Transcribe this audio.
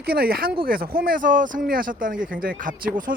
특히나 이 한국에서 홈에서 승리하셨다는 게 굉장히 값지고.